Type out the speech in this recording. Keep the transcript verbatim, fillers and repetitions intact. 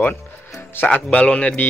Saat balonnya di